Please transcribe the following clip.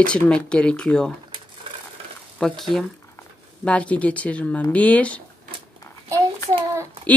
Geçirmek gerekiyor. Bakayım. Belki geçiririm ben. Bir.